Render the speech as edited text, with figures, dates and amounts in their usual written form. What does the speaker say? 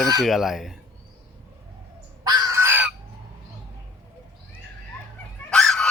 มันคืออะไร